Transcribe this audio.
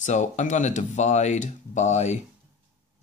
So I'm going to divide by